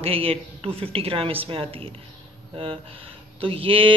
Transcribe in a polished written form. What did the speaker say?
है, ये 250 ग्राम इसमें आती है। तो ये।